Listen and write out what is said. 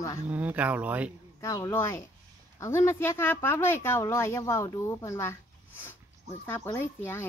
ว่า 900 900 เอาเงินมาเสียค่าปรับเลย 900 อย่าเว้าดู เพิ่นว่า เบิกทรัพย์ก็เลยเสียให้